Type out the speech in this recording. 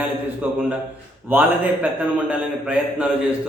తీసుకోకుండా వాళ్ళదే పెత్తనం ఉండాలని ప్రయత్నాలు చేస్తూ.